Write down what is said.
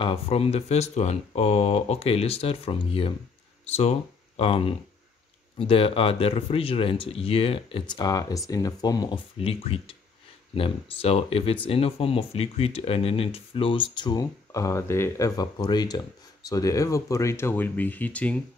From the first one, or okay, let's start from here. So the refrigerant here, it's is in the form of liquid. So if it's in a form of liquid and then it flows to the evaporator, so the evaporator will be heating.